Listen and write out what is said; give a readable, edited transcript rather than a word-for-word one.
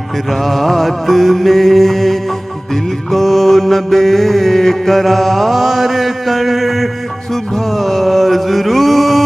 रात में दिल को न बेकरार कर, सुबह ज़रूर।